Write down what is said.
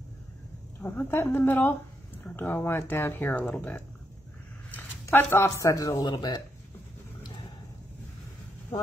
Do I want that in the middle or do I want it down here a little bit? Let's offset it a little bit.